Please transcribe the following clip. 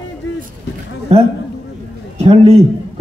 네? 켈리.